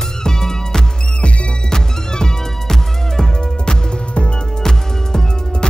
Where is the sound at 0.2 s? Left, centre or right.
Centre.